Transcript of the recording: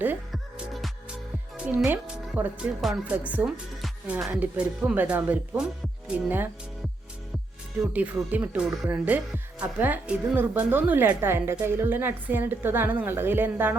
പിന്നെ കുറച്ച് കോൺഫ്ലെക്സും അണ്ടിപ്പരിപ്പും ബദാം പരിപ്പും പിന്നെ ടൂട്ടി ഫ്രൂട്ടിയും ഇട്ട് കൊടുക്കുന്നുണ്ട്. അപ്പോൾ ഇത് നിർബന്ധമൊന്നുമില്ല കേട്ടോ, എന്റെ കയ്യിലുള്ള നട്ട്സ് ഞാൻ എടുത്തതാണ്. നിങ്ങളുടെ കയ്യിൽ എന്താണോ